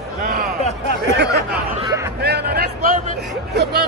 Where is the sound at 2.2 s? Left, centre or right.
Right.